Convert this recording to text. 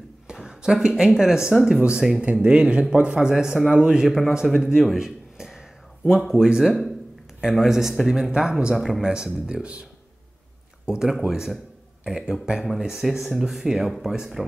Só que é interessante você entender, a gente pode fazer essa analogia para a nossa vida de hoje. Uma coisa é nós experimentarmos a promessa de Deus. Outra coisa é eu permanecer sendo fiel pós-promessa.